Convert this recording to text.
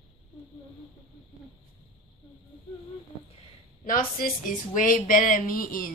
Now sis is way better than me in.